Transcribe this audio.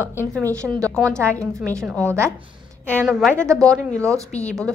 information, the contact information, all that. And right at the bottom, you'll also be able to